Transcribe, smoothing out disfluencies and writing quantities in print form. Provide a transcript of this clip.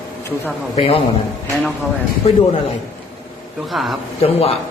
ชูศักดิ์ครับ เป็นไงบ้างวันนั้น แพ้น้องเขาไปครับ ไปโดนอะไร ยกขาครับ จังหวะ